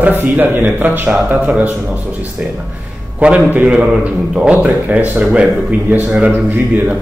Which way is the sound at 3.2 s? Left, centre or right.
Right.